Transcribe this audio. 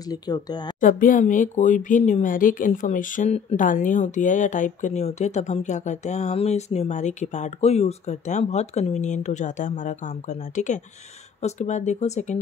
लिखे होते हैं। जब भी हमें कोई भी न्यूमेरिक इंफॉर्मेशन डालनी होती है या टाइप करनी होती है तब हम क्या करते हैं, हम इस न्यूमेरिक कीपैड को यूज़ करते हैं। बहुत कन्वीनियंट हो जाता है हमारा काम करना, ठीक है। उसके बाद देखो सेकंड।